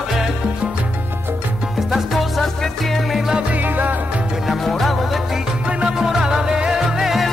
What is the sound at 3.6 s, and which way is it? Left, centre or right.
Music, right.